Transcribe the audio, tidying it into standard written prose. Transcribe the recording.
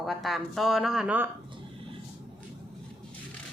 ก็ตามต่อเนาะค่ะเนาะ